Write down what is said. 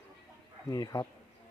นี่ครับ